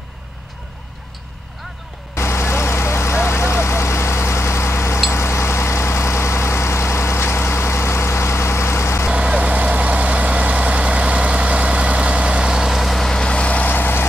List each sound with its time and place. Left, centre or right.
2.1 s vehicle: left
9.1 s vehicle: centre; by 14.0 s left